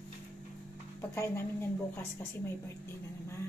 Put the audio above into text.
Pagkain namin yan bukas kasi may birthday na naman.